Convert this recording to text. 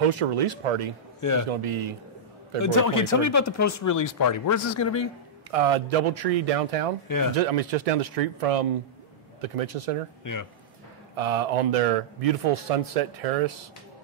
Poster release party is going to be February 23rd. Okay, tell me about the poster release party. Where's this going to be? DoubleTree downtown. Yeah. I mean, it's just down the street from the convention center. Yeah. On their beautiful Sunset Terrace.